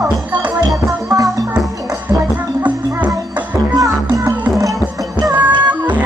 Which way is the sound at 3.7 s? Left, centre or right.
Right.